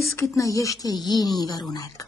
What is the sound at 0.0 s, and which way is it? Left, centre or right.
Speech, left.